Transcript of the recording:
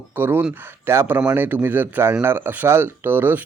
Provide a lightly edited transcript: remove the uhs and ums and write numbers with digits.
करून त्याप्रमाणे तुम्ही जर चालणार असाल तरच.